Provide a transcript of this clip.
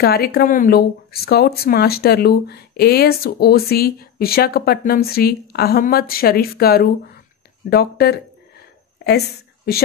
కార్యక్రమంలో స్కౌట్స్ మాస్టర్లు ASOC Visakhapatnam Shri Ahmed Sharif గారు, డాక్టర్ ఎస్.